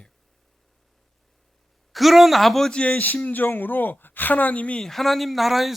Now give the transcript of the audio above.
그런 아버지의 심정으로 하나님이 하나님 나라의